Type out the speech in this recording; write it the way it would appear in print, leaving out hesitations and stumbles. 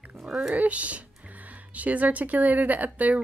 She is articulated at the